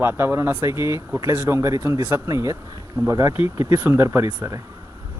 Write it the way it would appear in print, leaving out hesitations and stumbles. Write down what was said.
वातावरण असं आहे की कुठलेच डोंगर इथून दिसत नाही आहेत. बघा की किती सुंदर परिसर आहे.